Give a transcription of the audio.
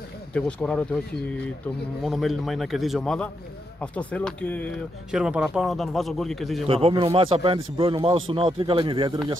Είτε εγώ σκοράρω είτε όχι, το μόνο μέλημα είναι να κερδίζει η ομάδα. Αυτό θέλω και χαίρομαι παραπάνω όταν βάζω γκολ και κερδίζει η ομάδα. Το επόμενο μάτς απέναντι στην πρώην ομάδα σου, ΝΑΟ Τρίκαλα, είναι ιδιαίτερο για